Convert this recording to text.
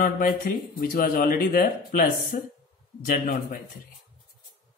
Naught by 3, which was already there, plus z naught by 3.